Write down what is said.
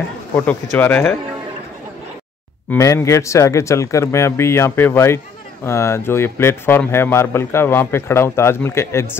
Photo खिंचवा रहे हैं। मेन गेट से आगे चलकर मैं अभी यहाँ पे वाइट जो ये प्लेटफॉर्म है मार्बल का, वहाँ पे खड़ा हूँ ताजमहल के।